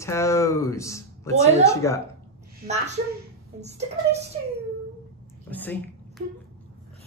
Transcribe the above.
Potatoes. Let's see what you got. Mash them and stick them in a stew. Let's see.